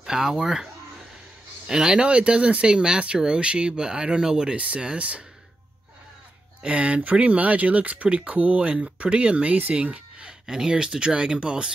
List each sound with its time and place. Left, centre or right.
0.0 s speech: centre
1.7 s speech: centre
4.6 s speech: right
6.6 s speech: right
10.4 s speech: centre